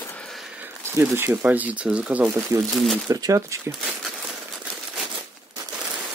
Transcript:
Следующая позиция. Заказал такие вот зимние перчаточки.